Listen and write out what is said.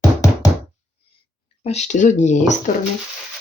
Бачите, з однієї сторони.